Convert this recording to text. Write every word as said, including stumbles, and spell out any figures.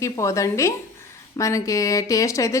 పోదండి. మనకి టేస్ట్ అయితే.